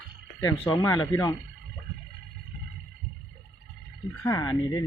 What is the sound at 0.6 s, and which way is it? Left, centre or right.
Speech, centre.